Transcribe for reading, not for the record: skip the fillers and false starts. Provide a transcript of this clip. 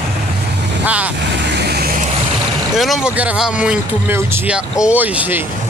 Eu não vou gravar muito o meu dia hoje.